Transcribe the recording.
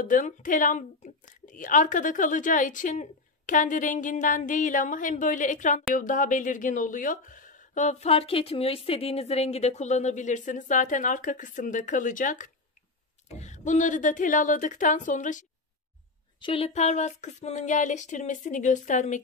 Telam arkada kalacağı için kendi renginden değil ama hem böyle ekran daha belirgin oluyor. Fark etmiyor. İstediğiniz rengi de kullanabilirsiniz. Zaten arka kısımda kalacak. Bunları da telaladıktan sonra şöyle pervaz kısmının yerleştirmesini göstermek.